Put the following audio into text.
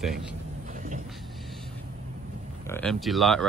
Thing. Got an empty lot.